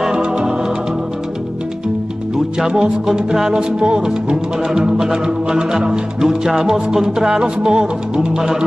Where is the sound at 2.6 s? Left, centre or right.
Centre.